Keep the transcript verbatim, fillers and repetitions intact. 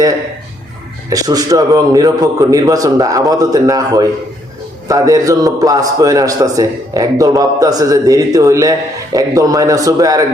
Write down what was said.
সুষ্ঠু এবং নিরপেক্ষ নির্বাচনটা আপাতত না হয়, তাদের জন্য প্লাস পয়েন্ট আসতেছে। একদল ভাবতেছে যে দেরিতে হইলে একদল মাইনাস হবে, আরেক।